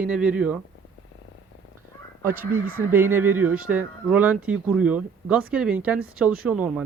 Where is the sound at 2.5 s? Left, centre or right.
Right.